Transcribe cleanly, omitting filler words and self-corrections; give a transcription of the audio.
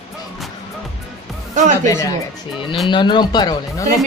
Va bene ragazzi, non ho parole, non ho